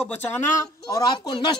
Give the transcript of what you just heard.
बचाना और आपको नष्ट।